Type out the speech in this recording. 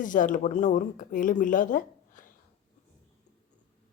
ஜாரில் போட்டோம்னா ஒரு எலும்பில்லாத.